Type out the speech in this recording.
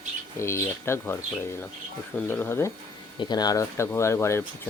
এই একটা ঘর করে দিলাম খুব সুন্দরভাবে। এখানে আরও একটা ঘর, ঘরের পিছনে।